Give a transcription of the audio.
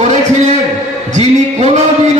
করেছিলেন, যিনি কোনোদিন।